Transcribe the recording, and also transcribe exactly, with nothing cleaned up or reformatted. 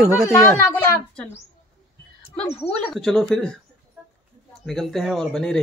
हो गया तैयार। ना गुलाब, चलो मैं भूल। तो चलो फिर निकलते हैं और बने रहिए।